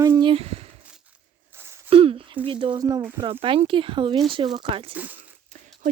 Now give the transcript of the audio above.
Сьогодні відео знову про опеньки, але в іншій локації.